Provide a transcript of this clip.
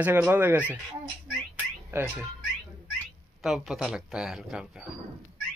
ऐसे करता हूँ, ऐसे ऐसे, तब पता लगता है हल्का हल्का।